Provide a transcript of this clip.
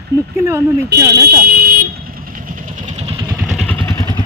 മുക്കിൽ വന്ന് നിൽക്കുകയാണ് കേട്ടോ.